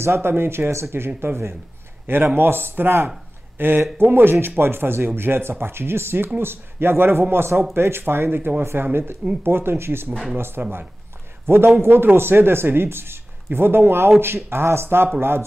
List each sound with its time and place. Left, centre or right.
0.0 s a man's voice: right